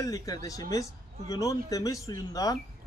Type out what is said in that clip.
Kardeşimiz kuyunun temiz suyundan.